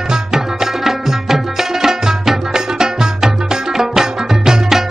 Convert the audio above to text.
(no speech)